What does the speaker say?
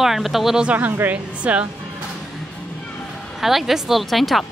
Lauren, but the littles are hungry, so. I like this little tank top.